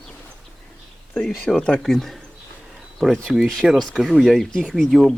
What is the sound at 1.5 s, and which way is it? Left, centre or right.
Speech, centre.